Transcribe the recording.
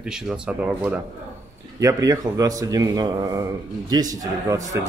2020 года. Я приехал в 21:10 или в 21.